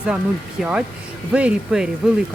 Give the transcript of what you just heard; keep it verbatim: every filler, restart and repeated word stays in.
За нуль п'ять, Вері Пері велика.